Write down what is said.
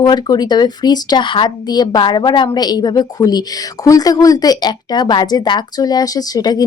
করি, তবে ফ্রিজটা হাত দিয়ে বারবার আমরা এইভাবে খুলি, খুলতে খুলতে একটা বাজে দাগ চলে আসে, সেটা।